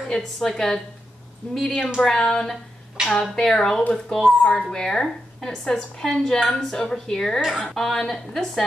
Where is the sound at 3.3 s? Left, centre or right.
Centre.